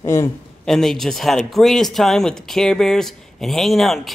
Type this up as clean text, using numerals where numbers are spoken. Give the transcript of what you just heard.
And they just had a greatest time with the Care Bears and hanging out in